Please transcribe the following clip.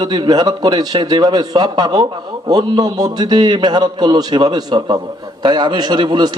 যদি মেহনত করে সে যেভাবে সওয়াব পাবো, অন্য মসজিদে মেহনত করলেও সেভাবে সওয়াব পাবো। তাই আমি শরীফুল ইসলাম।